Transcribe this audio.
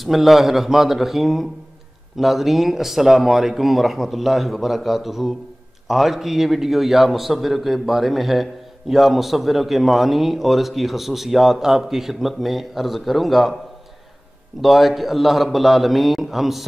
बिस्मिल्लाहिर्रहमानिर्रहीम। नाज़रीन अस्सलामु अलैकुम वरहमतुल्लाहि वबरकातुहू। आज की ये वीडियो या मुसव्विर के बारे में है। या मुसव्विर के मानी और इसकी खसूसियात आपकी खिदमत में अर्ज़ करूँगा। दुआ है कि अल्लाह रब्बुल आलमीन हम।